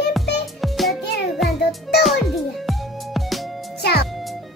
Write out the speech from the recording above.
Lo tiene jugando todo el día. Chao.